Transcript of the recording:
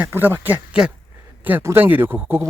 Burada bak, gel gel. Gel, buradan geliyor koku. Koku.